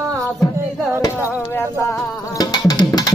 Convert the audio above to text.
சக்தி தரும் வேந்தா.